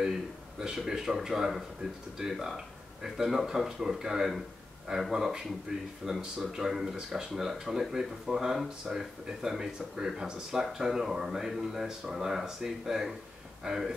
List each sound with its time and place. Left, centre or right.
0.6 s speech: centre